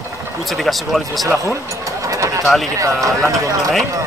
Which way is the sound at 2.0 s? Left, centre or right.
Right.